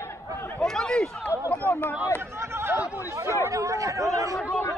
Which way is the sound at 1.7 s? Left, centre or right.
Left.